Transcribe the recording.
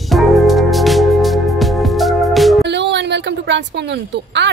Hello and welcome to Pran Spandan. তো আর